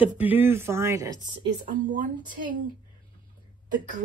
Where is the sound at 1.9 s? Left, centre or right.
Right.